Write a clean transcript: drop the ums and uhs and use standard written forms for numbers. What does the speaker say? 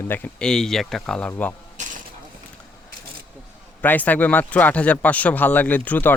দেখেন এই যে একটা colour, wow. Price থাকবে মাত্র 8500। ভালো লাগলে দ্রুত।